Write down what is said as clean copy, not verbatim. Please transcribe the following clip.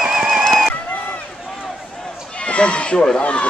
Attention short on.